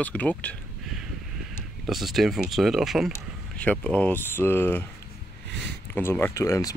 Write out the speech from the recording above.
Gedruckt. Das System funktioniert auch schon. Ich habe aus unserem aktuellen